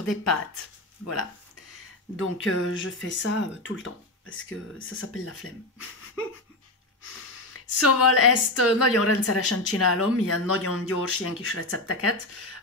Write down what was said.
Des pâtes. Voilà. Donc je fais ça tout le temps parce que ça s'appelle la flemme. Szóval ezt nagyon rendszeresen csinálom, ilyen nagyon gyors, ilyen kis recepteket.